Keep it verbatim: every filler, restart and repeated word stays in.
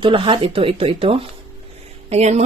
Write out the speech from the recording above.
Ito lahat, ito, ito, ito. Ayan, mga